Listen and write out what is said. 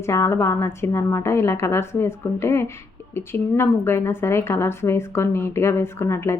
చాలా బాగా నచ్చింది అనమాట. ఇలా కలర్స్ వేసుకుంటే చిన్న ముగ్గు అయినా సరే కలర్స్ వేసుకొని నీట్గా వేసుకున్నట్లయితే.